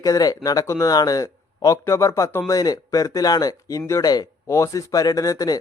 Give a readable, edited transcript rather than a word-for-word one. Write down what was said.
ക്കെതിരെ നടക്കുന്നതാണ്. ഒക്ടോബർ 19-ന് പെർത്തിലാണ് ഇന്ത്യയുടെ ഓസീസ് പര്യടനത്തിന്